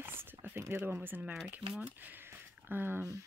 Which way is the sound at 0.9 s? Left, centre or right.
Right.